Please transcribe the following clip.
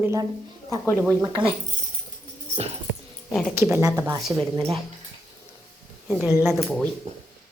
താക്കോല് പോയി മക്കളെ. ഇടയ്ക്ക് വല്ലാത്ത ഭാഷ വരുന്നല്ലേ, എന്റെ ഉള്ളത് പോയി.